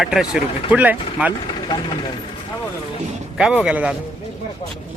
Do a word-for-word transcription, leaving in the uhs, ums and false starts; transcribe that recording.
अठराशे रुपये. कुठला आहे माल? काय भाव गेला दादा?